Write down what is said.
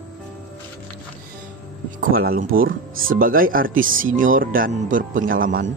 Kuala Lumpur, sebagai artis senior dan berpengalaman,